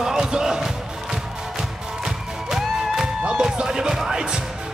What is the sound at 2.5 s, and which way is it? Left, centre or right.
Music, centre.